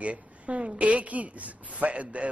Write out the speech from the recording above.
एक ही।